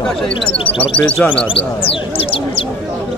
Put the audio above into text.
مربي جان هذا.